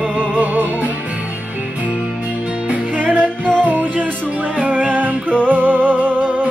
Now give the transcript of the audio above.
And I know just where I'm going.